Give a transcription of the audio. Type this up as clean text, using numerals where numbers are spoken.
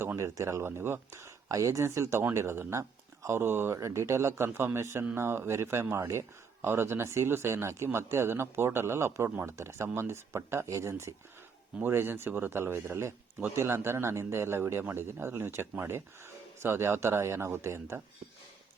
ತೊಗೊಂಡಿರ್ತೀರಲ್ವ ನೀವು, ಆ ಏಜೆನ್ಸಿಲಿ ತೊಗೊಂಡಿರೋದನ್ನು ಅವರು ಡೀಟೇಲಾಗಿ ಕನ್ಫರ್ಮೇಷನ್ನ ವೆರಿಫೈ ಮಾಡಿ, ಅವರು ಅದನ್ನು ಸೀಲು ಸೈನ್ ಹಾಕಿ ಮತ್ತೆ ಅದನ್ನು ಪೋರ್ಟಲಲ್ಲಿ ಅಪ್ಲೋಡ್ ಮಾಡ್ತಾರೆ. ಸಂಬಂಧಿಸಪಟ್ಟ ಏಜೆನ್ಸಿ, ಮೂರು ಏಜೆನ್ಸಿ ಬರುತ್ತಲ್ವ ಇದರಲ್ಲಿ. ಗೊತ್ತಿಲ್ಲ ಅಂತಂದರೆ ನಾನು ಹಿಂದೆ ಎಲ್ಲ ವೀಡಿಯೋ ಮಾಡಿದ್ದೀನಿ, ಅದ್ರಲ್ಲಿ ನೀವು ಚೆಕ್ ಮಾಡಿ. ಸೊ ಅದು ಯಾವ ಥರ ಏನಾಗುತ್ತೆ ಅಂತ.